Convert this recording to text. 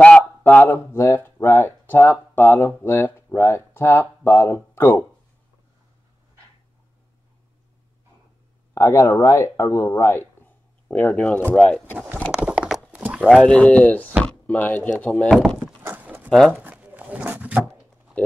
Top, bottom, left, right, top, bottom, left, right, top, bottom, go. I got a right, a right. We are doing the right. Right it is, my gentleman. Huh?